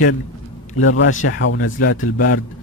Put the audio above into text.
للرشح أو نزلات البرد.